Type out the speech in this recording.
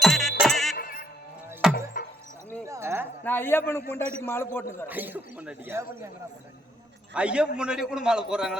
சாமி, நான் ஐயப்பனுக்கு பொண்டாட்டிக்கு மாலை போட்டுக்கிறேன். ஐயப்ப முன்னாடியா? ஐயப்ப முன்னாடி கூட மாலை போடுறாங்களா?